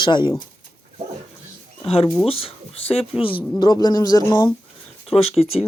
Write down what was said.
Шаю гарбуз всиплю з дробленим зерном, трошки цільного.